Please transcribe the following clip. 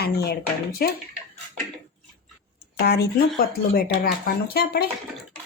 પાણી એડ કર્યું છે. તો આ રીતનું પતલું બેટર રાખવાનું છે આપણે.